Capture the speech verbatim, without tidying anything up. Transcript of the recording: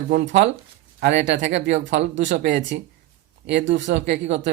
গুণফল আর এটা থেকে বিয়োগফল দুশো পেয়েছি। এ দুশোকে কী করতে হবে?